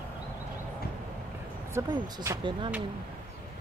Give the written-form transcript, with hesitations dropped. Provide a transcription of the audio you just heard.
Saan ba yung sasakyan namin?